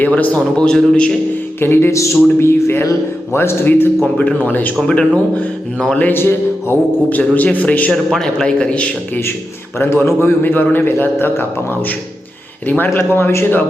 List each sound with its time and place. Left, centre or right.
0.0 s speech: left
0.5 s a man's voice: centre
1.6 s a man's voice: left
2.4 s a man's voice: left
4.0 s speech: left
4.8 s a man's voice: centre
6.0 s a man's voice: left
7.1 s speech: left
8.1 s a man's voice: centre
9.7 s a man's voice: left
12.9 s a man's voice: left